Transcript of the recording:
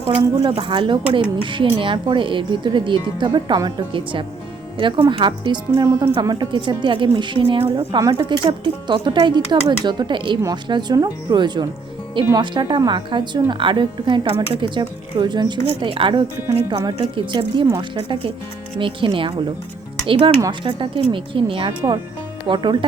উপকরণগুলো ভালো করে মিশিয়ে নেওয়ার পরে এর ভিতরে দিয়ে দিতে হবে টমেটো কেচাপ। এরকম হাফ টিস্পুনের মতন টমেটো কেচাপ দিয়ে আগে মিশিয়ে নেওয়া হলো। টমেটো কেচাপ ঠিক ততটাই দিতে হবে যতটা এই মশলার জন্য প্রয়োজন। এই মশলাটা মাখার জন্য আরও একটুখানি টমেটো কেচাপ প্রয়োজন ছিল, তাই আরও একটুখানি টমেটো কেচাপ দিয়ে মশলাটাকে মেখে নেওয়া হলো। এইবার মশলাটাকে মেখে নেওয়ার পর পটলটা